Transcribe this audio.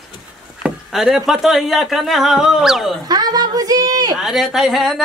अरे पतोहिया कने हो? हाँ बाबूजी। अरे तई है।